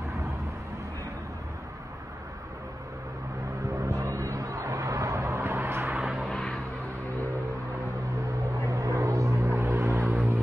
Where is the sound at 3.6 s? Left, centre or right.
Right.